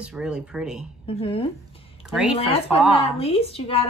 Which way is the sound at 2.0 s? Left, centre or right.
Centre.